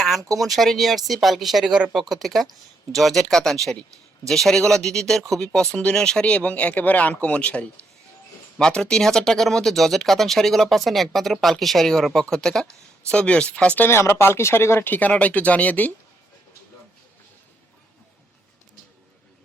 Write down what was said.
Uncommon sari নিয়ে আসছি পালকি শাড়ি ঘরের পক্ষ থেকে, জর্জেট কাতান শাড়ি। যে শাড়িগুলো দিদিদের খুবই পছন্দনীয় শাড়ি এবং একেবারে আনকমন শাড়ি। মাত্র 3000 টাকার মধ্যে জর্জেট কাতান শাড়িগুলো পাচ্ছেন একমাত্র পালকি শাড়ি ঘরের পক্ষ থেকে। So viewers, first টাইমে আমরা পালকি শাড়ি ঘরের ঠিকানাটা একটু জানিয়ে দিই।